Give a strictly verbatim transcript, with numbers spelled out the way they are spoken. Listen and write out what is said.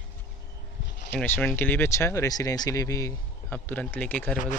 Investment के लिए भी अच्छा है और रेसिडेंसी के लिए भी आप तुरंत लेके घर वगैरह।